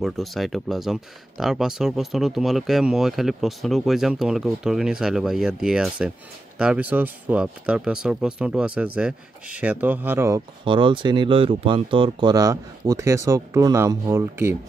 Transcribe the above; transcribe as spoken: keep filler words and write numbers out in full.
নম্বৰটো চাইট'প্লাজম। তাৰ পাছৰ প্ৰশ্নটো তোমালোকে, মই খালি প্ৰশ্নটো কৈ যাম, তোমালোকে উত্তৰখিনি চাই ল'বা, ইয়াত দিয়ে আছে। তাৰপিছত চোৱা, তাৰ পাছৰ প্ৰশ্নটো আছে যে শ্বেতসাৰক সৰল চেনিলৈ ৰূপান্তৰ কৰা উৎসেচকটোৰ নাম হ'ল কি?